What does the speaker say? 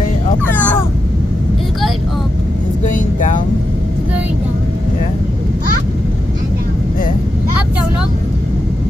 Going up and down. It's going up. It's going down. It's going down. Yeah. Up and down. Yeah. Up, down, up.